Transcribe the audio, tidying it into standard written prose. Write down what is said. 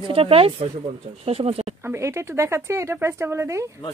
সেটা প্রাইস 650। 650। আমি এটা একটু দেখাচ্ছি, এটা প্রাইসটা বলে দিই।